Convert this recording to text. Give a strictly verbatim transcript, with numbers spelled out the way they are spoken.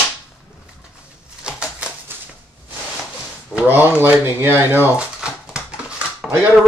Wrong Lightning. Yeah, I know. I got a